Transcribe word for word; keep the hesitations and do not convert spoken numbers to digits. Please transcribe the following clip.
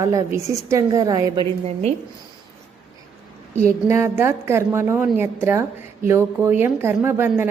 విశిష్టంగా రాయబడిందండి. యజ్ఞాదాత్ కర్మణోన్యత్ర లోకోయం కర్మబంధన.